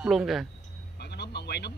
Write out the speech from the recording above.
Luôn kìa. Phải có núm, ông quay núm.